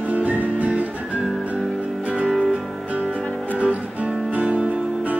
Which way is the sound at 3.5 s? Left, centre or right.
Right.